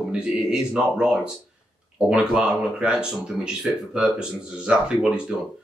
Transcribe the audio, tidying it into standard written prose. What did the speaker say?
It is not right. I want to go out, I want to create something which is fit for purpose, and that's exactly what he's done.